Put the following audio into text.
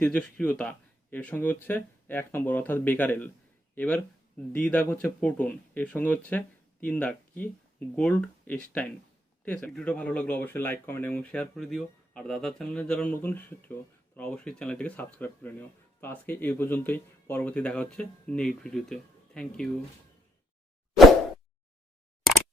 তেজস্ক্রিয়তা, এর সঙ্গে হচ্ছে 1 নম্বর অর্থাৎ বেকারেল। এবার ডি দাগ হচ্ছে প্রোটন, এর সঙ্গে হচ্ছে 3 দাগ কি গোল্ড স্টাইন। ঠিক আছে, ভিডিওটা ভালো লাগলো অবশ্যই লাইক, কমেন্ট এবং শেয়ার করে দিও। আর দাদার চ্যানেলে যারা নতুন এসেছো তারা অবশ্যই চ্যানেলটিকে সাবস্ক্রাইব করে নিও। তো আজকে এই পর্যন্তই, পরবর্তী দেখা হচ্ছে নেক্সট ভিডিওতে। Thank you.